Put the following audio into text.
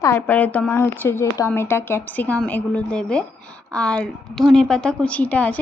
তারপরে তোমার হচ্ছে যে টমেটো, ক্যাপসিকাম এগুলো দেবে। আর ধনেপাতা কুচিটা আছে।